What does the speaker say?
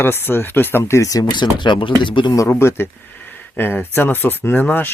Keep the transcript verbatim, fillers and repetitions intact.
Зараз е, хтось там дивиться, йому сильно треба. Може, десь будемо робити. Е, Це насос не наш.